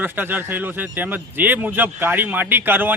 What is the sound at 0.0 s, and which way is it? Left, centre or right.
Speech, right.